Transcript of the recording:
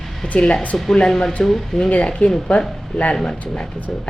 પછી સૂકું લાલ મરચું, હિંગ નાખીને ઉપર લાલ મરચું નાખીશું.